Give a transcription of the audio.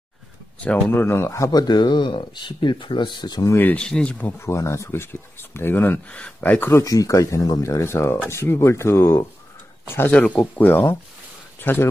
자, 오늘은 하버드 11 플러스 정밀 syringe 펌프 하나 소개시켜드리겠습니다. 이거는 마이크로 주입까지 되는 겁니다. 그래서 12V 차저를 꼽고요. 차저를